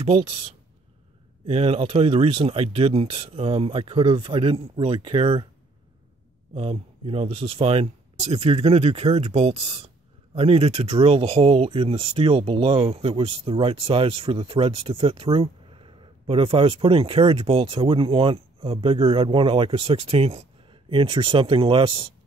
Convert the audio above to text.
Bolts, and I'll tell you the reason I didn't. I could have, I didn't really care. You know, this is fine. If you're going to do carriage bolts, I needed to drill the hole in the steel below that was the right size for the threads to fit through. But if I was putting carriage bolts, I wouldn't want a bigger, I'd want like a 16th inch or something less.